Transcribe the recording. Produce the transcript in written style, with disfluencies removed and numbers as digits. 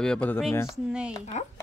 Había puesto también. French nail.